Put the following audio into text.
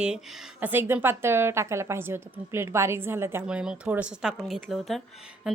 असं एकदम पातळ टाकायला पाहिजे होतं, पण प्लेट बारीक झालं, त्यामुळे मग थोडंसंच टाकून घेतलं होतं. आणि.